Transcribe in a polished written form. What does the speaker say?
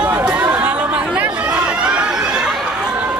มาเรามาข้างหน้า